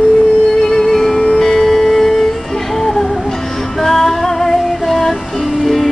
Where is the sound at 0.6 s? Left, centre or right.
Centre.